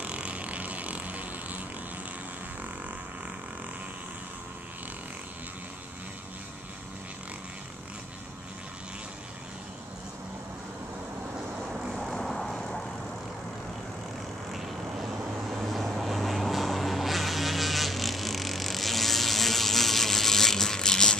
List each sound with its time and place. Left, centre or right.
0.0 s vehicle: right
11.9 s vehicle: centre
12.5 s vehicle: centre
14.5 s vehicle: centre